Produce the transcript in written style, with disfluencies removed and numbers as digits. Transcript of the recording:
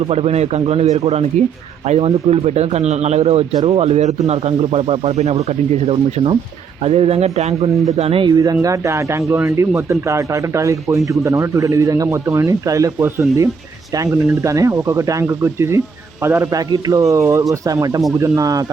పడిపోయిన కంకులను వేరుకోవడానికి 5 మంది కూలీలు పెట్టారు, కానీ నలుగురే వచ్చారు. వాళ్ళు వేరుతున్నారు కంకులు పడిపోయినప్పుడు కటింగ్ చేసేటప్పుడు మిషన్. అదేవిధంగా ట్యాంకు నిండుతానే ఈ విధంగా ట్యాంక్లో నుండి మొత్తం ట్రాక్టర్ ట్రాలీకి పోయించుకుంటున్నాము. చూడండి, ఈ విధంగా మొత్తం అన్ని ట్రాలీలోకి పోస్తుంది. ట్యాంక్ నిండుతానే ఒక్కొక్క ట్యాంకుకి వచ్చేసి 16 ప్యాకెట్లు వస్తాయన్నమాట మొక్కజొన్న.